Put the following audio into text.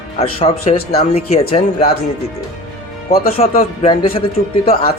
আর সবশেষ নাম লিখিয়েছেন রাজনীতিতে। কত শত ব্র্যান্ডের সাথে চুক্তি তো।